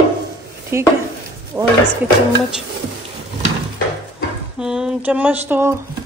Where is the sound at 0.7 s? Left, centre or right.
Centre.